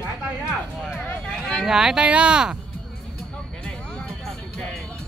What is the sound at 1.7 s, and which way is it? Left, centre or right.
Speech, centre.